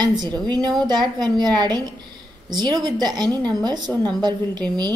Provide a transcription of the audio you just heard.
And 0. We know that when we are adding 0 with the any number, so number will remain.